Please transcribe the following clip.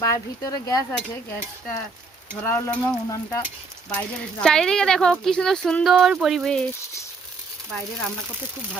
বা ভিতরে গ্যাস আছে, গ্যাসটা ধরা হলো না, উনানটা বাইরে বেশ রান্না চারিদিকে দেখো কি সুন্দর সুন্দর পরিবেশ। বাইরে রান্না করতে খুব ভালো।